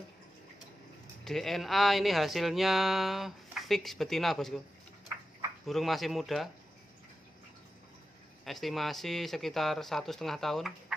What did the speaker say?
DNA ini hasilnya fix betina bosku. Burung masih muda, estimasi sekitar 1,5 tahun.